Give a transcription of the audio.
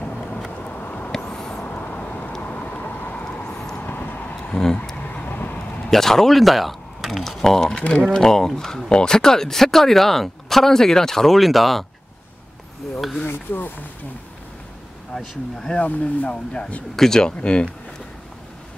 야, 잘 어울린다, 야. 색깔이랑 파란색이랑 잘 어울린다. 근데 여기는 조금 좀 아쉽네. 하얀 면이 나온 게 아쉽네. 그죠? 예.